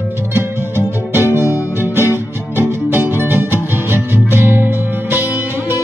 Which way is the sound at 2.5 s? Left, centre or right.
Right.